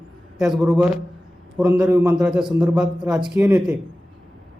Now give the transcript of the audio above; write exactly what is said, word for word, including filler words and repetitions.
त्याचबरोबर पुरंदर विमानतळाच्या संदर्भात राजकीय नेते.